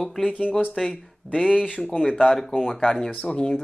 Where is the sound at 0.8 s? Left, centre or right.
Left.